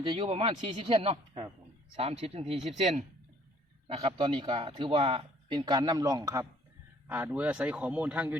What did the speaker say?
จะอยู่ประมาณ40เซนเนาะ ครับผม 30ถึง40เซน นะครับ ตอนนี้ก็ถือว่าเป็นการนำร่องครับ โดยอาศัยข้อมูลทาง